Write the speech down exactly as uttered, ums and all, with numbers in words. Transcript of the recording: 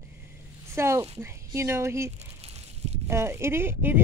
So, you know, he, uh, it, it